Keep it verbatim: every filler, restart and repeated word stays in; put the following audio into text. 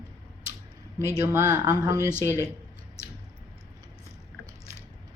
Medyo maanghang yung sili.